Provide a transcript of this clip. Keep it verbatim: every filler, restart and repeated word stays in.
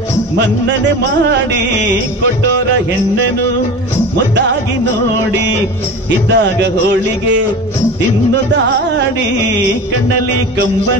ಮನ್ನಣೆ ಮಾಡಿ ಕೊಟ್ಟೋರ ಹೆಣ್ಣನು ಮುದ್ದಾಗಿ ನೋಡಿ, ಇದ್ದಾಗ ಹೋಳಿಗೆ ತಿನ್ನುತ್ತಾಡಿ ಕಣ್ಣಲ್ಲಿ ಕಂಬ.